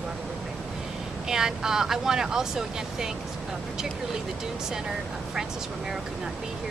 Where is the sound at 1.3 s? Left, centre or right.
Centre.